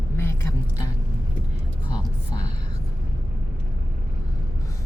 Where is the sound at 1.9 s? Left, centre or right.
Centre.